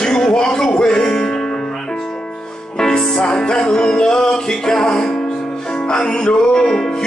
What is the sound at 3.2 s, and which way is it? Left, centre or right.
Music, left.